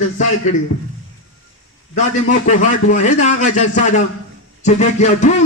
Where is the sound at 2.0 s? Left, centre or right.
Left.